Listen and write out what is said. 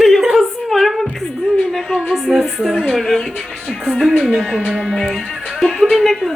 Yapasım var ama kızgın bir inek olmasını Nasıl? istemiyorum. Kızgın bir inek olur ama. Mutlu bir inek.